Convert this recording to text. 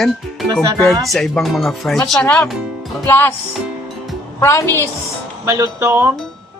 Compared sa ibang mga fried Masarap. chicken. Plus, promise. Malutong.